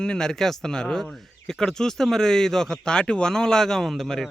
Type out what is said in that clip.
నరికేస్తున్నారు. ఇక్కడ చూస్తే మరి ఇది ఒక తాటి వనం లాగా ఉంది. మరి.